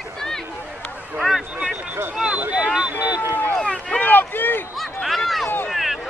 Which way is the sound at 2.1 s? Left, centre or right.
Centre.